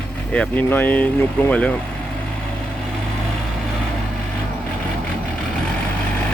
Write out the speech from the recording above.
แอบนิดหน่อยยุบลงไปเลยครับ